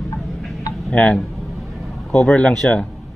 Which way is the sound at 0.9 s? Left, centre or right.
Left.